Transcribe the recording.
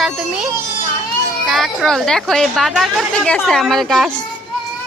তুমি কাকরোল দেখো, এই বাজার করতে গেছে আমার গাছ।